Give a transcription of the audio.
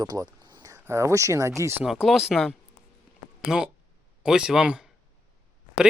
Доплат. Вощина дійсно класна. Ну, ось вам.